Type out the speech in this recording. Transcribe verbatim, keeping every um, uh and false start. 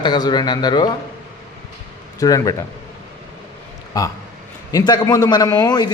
జాగ్రత్తగా చూడండి అందరూ, చూడండి బేటా. ఆ, ఇంతకుముందు మనము ఇది.